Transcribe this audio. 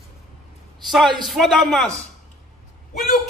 Sir, it's further mass. Will you